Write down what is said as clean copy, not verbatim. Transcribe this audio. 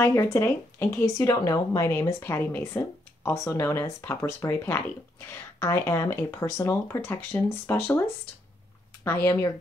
I here today? In case you don't know, my name is Patty Mason, also known as Pepper Spray Patty. I am a personal protection specialist. I am your